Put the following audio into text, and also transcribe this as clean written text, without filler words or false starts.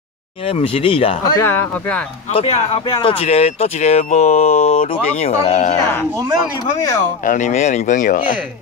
因为毋是你啦。后壁啊，后壁，后壁，后壁。倒一个无女朋友啦。我没有女朋友。啊，你没有女朋友。